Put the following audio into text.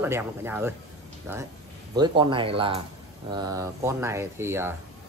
Là đẹp luôn cả nhà ơi. Đấy, với con này là con này thì.